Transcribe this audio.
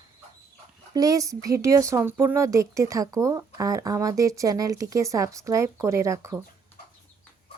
Please video সম্পূর্ণ দেখতে থাকো আর আমাদের চ্যানেলটিকে সাবস্ক্রাইব করে রাখো।